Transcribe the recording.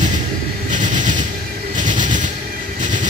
(no speech)